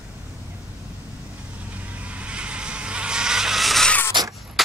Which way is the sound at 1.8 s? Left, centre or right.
Centre.